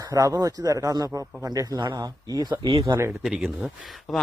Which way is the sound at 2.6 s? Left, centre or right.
Right.